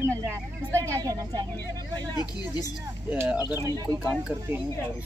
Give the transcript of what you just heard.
मिल रहा है, इस पर क्या कहना चाहेंगे? देखिए, अगर हम कोई काम करते हैं और।